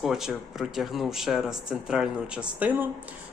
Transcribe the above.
Скотчем протягнув ще раз центральну частину.